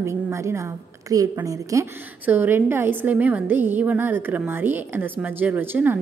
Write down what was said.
Wing மாதிரி நான் create பண்ணியிருக்கேன். ஸோ ரெண்டு ஐஸ்லேயுமே வந்து ஈவனாக இருக்கிற மாதிரி அந்த ஸ்மட்ஜர் வச்சு நான்.